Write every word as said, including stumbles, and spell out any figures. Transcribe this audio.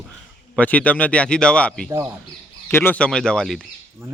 પછી તમને ત્યાંથી દવા આપી? દવા આપી. કેટલો સમય દવા લીધી? મને.